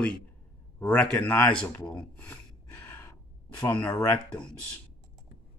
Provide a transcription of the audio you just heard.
Recognizable from the rectums.